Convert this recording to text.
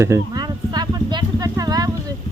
મારે સાપટ બેઠા બેઠા વાવવું જોઈએ.